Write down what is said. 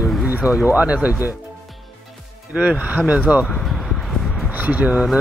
여기서 요 안에서 이제 일을 하면서 시즌을.